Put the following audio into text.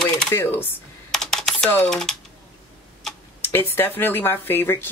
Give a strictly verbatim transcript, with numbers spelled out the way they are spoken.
Way it feels. So it's definitely my favorite.